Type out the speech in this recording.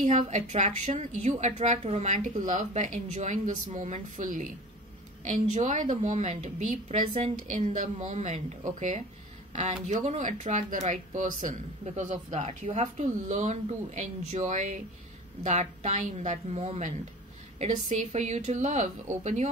We have attraction. You attract romantic love by enjoying this moment fully. Enjoy the moment. Be present in the moment, okay? And you're going to attract the right person because of that. You have to learn to enjoy that time, that moment. It is safe for you to love. Open your